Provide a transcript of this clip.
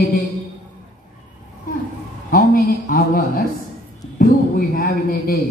Day? How many hours do we have in a day?